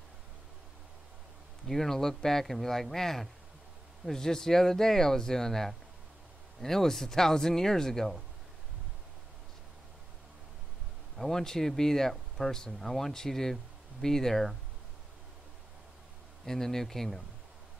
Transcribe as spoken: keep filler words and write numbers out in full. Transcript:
You're gonna look back and be like, man, it was just the other day I was doing that. And it was a thousand years ago. I want you to be that person. I want you to be there in the new kingdom.